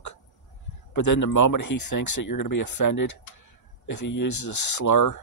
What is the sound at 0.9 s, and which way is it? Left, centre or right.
Speech, left.